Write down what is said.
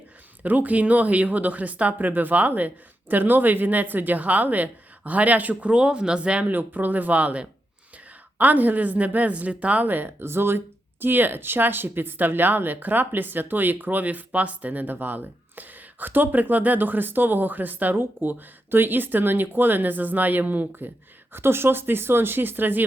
Руки й ноги його до хреста прибивали, терновий вінець одягали, гарячу кров на землю проливали. Ангели з небес злітали, золоті чаші підставляли, краплі святої крові впасти не давали. Хто прикладе до Христового хреста руку, той істинно ніколи не зазнає муки. Хто шостий сон шість разів